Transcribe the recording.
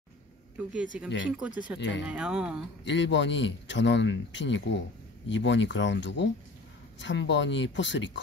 여기에 지금 예. 핀 꽂으셨잖아요. 예. 1번이 전원 핀이고 2번이 그라운드고 3번이 포스.